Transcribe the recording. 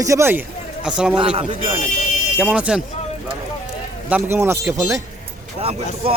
ভাই আসসালামু আলাইকুম, কেমন আছেন? দাম কেমন আজকে ফলে?